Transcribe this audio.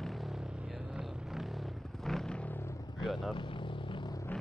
Yeah. We got enough.